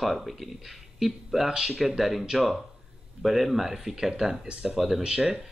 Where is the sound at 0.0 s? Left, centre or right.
Centre.